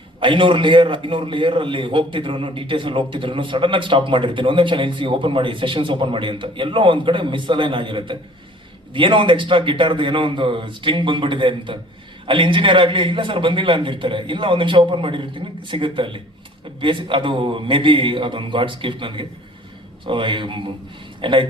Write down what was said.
500 layer, 500 layer ಅಲ್ಲಿ ಹೋಗ್ತಿದ್ರು, details ಅಲ್ಲಿ ಹೋಗ್ತಿದ್ರು, ಸಡನ್ ಆಗಿ ಸ್ಟಾಪ್ ಮಾಡಿರ್ತೀನಿ. ಒಂದ್ ನಿಮಿಷ ನಿಲ್ಸಿ, ಓಪನ್ ಮಾಡಿ, ಸೆಷನ್ಸ್ ಓಪನ್ ಮಾಡಿ ಅಂತ. ಎಲ್ಲೋ ಒಂದ್ ಕಡೆ ಮಿಸ್ ಅಲೈನ್ ಆಗಿರುತ್ತೆ. ಏನೋ ಒಂದು ಎಕ್ಸ್ಟ್ರಾ ಗಿಟಾರ್ದು ಏನೋ ಒಂದು ಸ್ಟ್ರಿಂಗ್ ಬಂದ್ಬಿಟ್ಟಿದೆ ಅಂತ. ಅಲ್ಲಿ ಇಂಜಿನಿಯರ್ ಆಗ್ಲಿ, ಇಲ್ಲ ಸರ್ ಬಂದಿಲ್ಲ ಅಂದಿರ್ತಾರೆ. ಇಲ್ಲ, ಒಂದ್ ನಿಮಿಷ ಓಪನ್ ಮಾಡಿರ್ತೀನಿ, ಸಿಗುತ್ತೆ ಅಲ್ಲಿ. ಬೇಸಿಕ್ ಅದು ಮೇ ಬಿ ಅದೊಂದು ಗಾಡ್ಸ್ ಗಿಫ್ಟ್ ನನಗೆ. So and I.